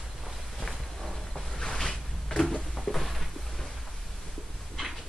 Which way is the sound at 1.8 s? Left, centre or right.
Centre.